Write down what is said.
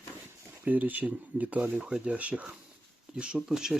Перечень деталей входящих. І що тут ще?